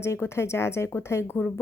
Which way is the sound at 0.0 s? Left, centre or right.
Left.